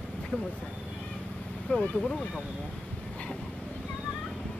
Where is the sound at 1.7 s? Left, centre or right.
Left.